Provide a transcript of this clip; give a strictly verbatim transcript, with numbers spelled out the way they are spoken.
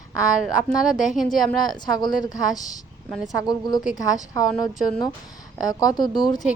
আর আপনারা দেখেন যে আমরা ছাগলের ঘাস, মানে ছাগলগুলোকে ঘাস খাওয়ানোর জন্য কত দূর থেকে।